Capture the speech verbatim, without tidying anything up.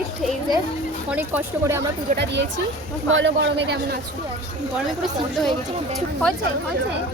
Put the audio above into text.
এই যে অনেক কষ্ট করে আমরা পুজোটা দিয়েছি। বলো, গরমে কেমন আছো? গরমে পুরো সিদ্ধ হয়ে গেছে। হয়েছে হয়েছে।